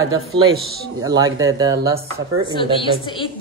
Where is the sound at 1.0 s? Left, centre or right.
Centre.